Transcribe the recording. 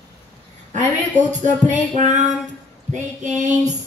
I will go to the playground, play games.